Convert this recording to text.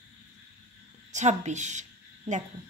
26। দেখো।